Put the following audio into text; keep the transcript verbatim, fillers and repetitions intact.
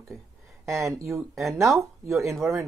Okay, and you and now your environment.